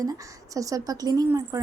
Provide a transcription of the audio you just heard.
ಸ್ವಲ್ಪ ಸ್ವಲ್ಪ ಕ್ಲೀನಿಂಗ್ ಮಾಡ್ಕೊಳ್ಳೋಣ.